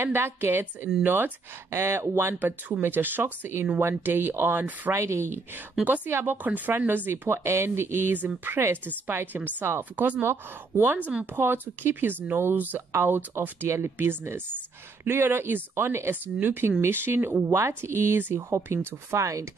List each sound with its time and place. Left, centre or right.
0.0 s speech: right
2.8 s speech: right
4.9 s speech: right
5.9 s speech: right
7.1 s speech: right
17.4 s speech: right